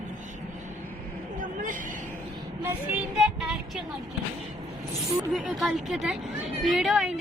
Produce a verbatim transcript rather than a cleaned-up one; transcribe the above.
നമ്മള് മെസ്സിന്റെ ആക്ഷൻ കാണിക്കുന്നത് കളിക്കട്ടെ. വീഡിയോ.